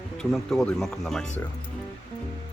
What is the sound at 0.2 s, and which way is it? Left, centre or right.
Speech, centre.